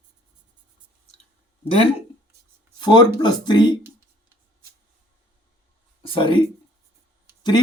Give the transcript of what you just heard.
Then 4 plus 3, sorry, 3.